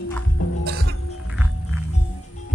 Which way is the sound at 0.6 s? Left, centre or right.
Right.